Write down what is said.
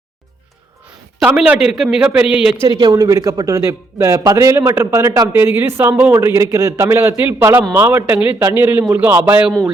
தமிழ்நாட்டிற்கு மிகப்பெரிய எச்சரிக்கை ஒன்று விடுக்கப்பட்டுள்ளது. 17 மற்றும் 18ஆம் தேதிகளில் சம்பவம் ஒன்று இருக்கிறது. தமிழகத்தில் பல மாவட்டங்களில் தண்ணீரில் மூழ்கும் அபாயமும்.